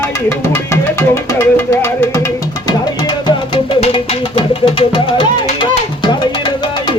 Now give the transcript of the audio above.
இருமுடியே துவக்க வந்தாரு. தலையில தான் துண்டை விரிச்சு படுக்க சொன்னாரு. தலையில தான்.